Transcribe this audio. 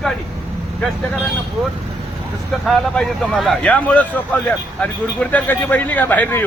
गाडी कष्टकऱ्यांना पोट नुसतं खायला पाहिजे तुम्हाला, यामुळे सोपावल्यात. आणि गुरगुरत्यात कशी बहिणी काय बाहेर नाही.